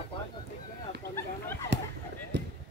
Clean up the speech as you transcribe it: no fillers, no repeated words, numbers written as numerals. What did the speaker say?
Rapaz, nós temos que ganhar, pra não ganhar nós faz.